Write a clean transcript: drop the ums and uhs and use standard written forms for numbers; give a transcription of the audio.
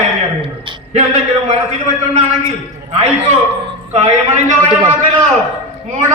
ഇറങ്ങുന്നത്. എന്തെങ്കിലും മനസ്സിൽ വെച്ചോണ്ടാണെങ്കിൽ ആയിക്കോ, കൈമണിന്റെ വഴി മുടക്കലോ.